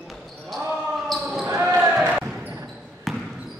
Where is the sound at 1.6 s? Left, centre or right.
Right.